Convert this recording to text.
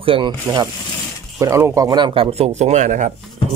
เครื่องนะครับ เพิ่นเอาลงกล่องมานำครับ ส่งมานะครับ